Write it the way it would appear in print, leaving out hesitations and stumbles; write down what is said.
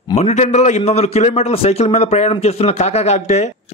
మండుటెండలో 800 కిలోమీటర్ల సైకిల్ మీద ప్రయాణం చేస్తున్న కాకా కాగ్టే.